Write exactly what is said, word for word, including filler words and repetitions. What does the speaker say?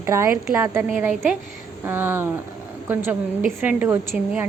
Drawer cloth అనేది అయితే కొంచెం డిఫరెంట్గా వచ్చింది.